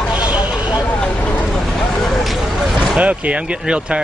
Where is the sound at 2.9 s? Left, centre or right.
Centre.